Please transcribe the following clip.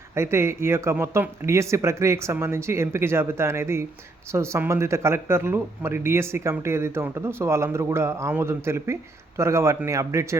అయితే ఈ యొక్క మొత్తం డిఎస్సి ప్రక్రియకు సంబంధించి ఎంపిక జాబితా అనేది సో సంబంధిత కలెక్టర్లు మరి డిఎస్సి కమిటీ ఏదైతే ఉంటుందో సో వాళ్ళందరూ కూడా ఆమోదం తెలిపి త్వరగా వాటిని అప్డేట్ చేయడం.